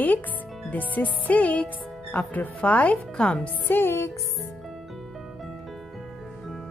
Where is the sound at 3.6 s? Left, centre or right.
Left.